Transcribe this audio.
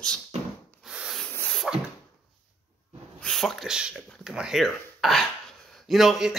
Fuck. Fuck this shit. Look at my hair. You know,